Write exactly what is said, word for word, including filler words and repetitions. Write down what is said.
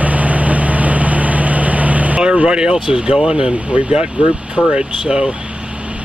Well, everybody else is going, and we've got group courage, so.